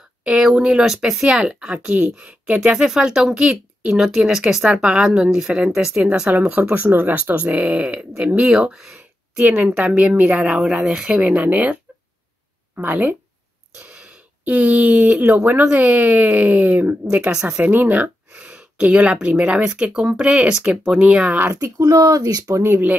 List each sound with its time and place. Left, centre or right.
0.2 s speech: centre
3.9 s speech: centre
6.3 s speech: right; by 9.0 s centre
9.4 s speech: right; by 11.1 s centre
11.1 s speech: centre
13.7 s speech: centre
15.2 s speech: right
15.7 s speech: right
17.1 s a woman's voice: centre
20.8 s speech: centre
21.1 s speech: centre
21.4 s speech: right
21.6 s speech: right
22.6 s speech: right